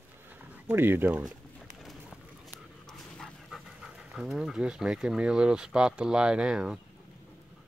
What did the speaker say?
What are you doing? I'm just making me a little spot to lie down.